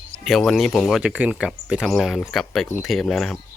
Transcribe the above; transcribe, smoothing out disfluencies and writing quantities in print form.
เดี๋ยววันนี้ผมก็จะขึ้นกลับไปทำงานกลับไปกรุงเทพแล้วนะครับ